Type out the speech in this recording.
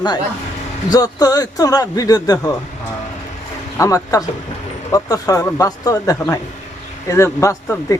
নাই, যতই তোমরা ভিডিও দেখো, আমার কাছে অত সকালে বাস্তবে দেখো নাই, এই যে বাস্তব।